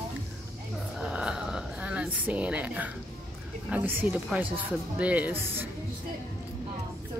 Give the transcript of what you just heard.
I'm not seeing it. I can see the prices for this.